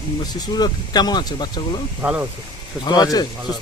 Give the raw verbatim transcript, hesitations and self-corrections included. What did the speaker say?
শিশুরা কেমন আছে, বাচ্চাগুলো? ভালো আছে। ভালো আছে। ভালো।